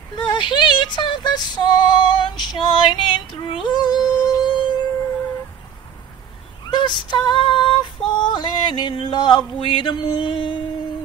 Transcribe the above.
The heat of the sun shining through. The star falling in love with the moon.